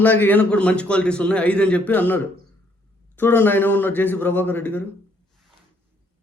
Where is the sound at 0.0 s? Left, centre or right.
Centre.